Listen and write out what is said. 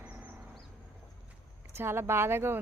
చాలా బాధగా.